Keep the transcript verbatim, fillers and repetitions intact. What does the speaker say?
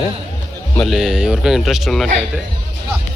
మళ్ళీ ఎవరికైనా ఇంట్రెస్ట్ ఉన్నట్లయితే.